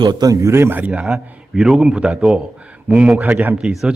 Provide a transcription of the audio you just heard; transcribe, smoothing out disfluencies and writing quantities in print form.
어떤 위로의 말이나 위로금보다도 묵묵하게 함께 있어.